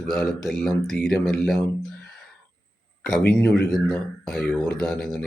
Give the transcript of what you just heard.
കാലത്തെല്ലാം തീരമെല്ലാം കവിഞ്ഞൊഴുകുന്ന ആ യോർദാൻ അങ്ങനെ.